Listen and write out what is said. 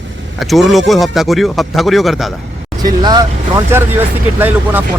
આ ચોર લોકો હપ્તાખોરીઓ કરતા હતા. છેલ્લા 3-4 દિવસથી કેટલાય લોકોના ફોન.